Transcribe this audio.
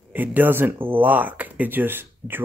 It doesn't lock. It just